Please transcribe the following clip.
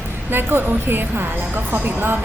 และกดโอเคค่ะ แล้วก็ crop อีกรอบ